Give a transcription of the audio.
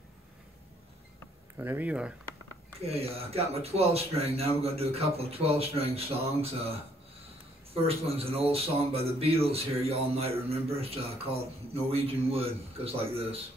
Whenever you are. Okay, I got my 12-string. Now we're going to do a couple of 12-string songs. First one's an old song by the Beatles here y'all might remember. It's called Norwegian Wood. It goes like this.